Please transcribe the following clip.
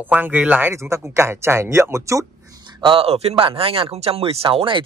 Khoang ghế lái thì chúng ta cùng trải nghiệm một chút. Ở phiên bản 2016 này.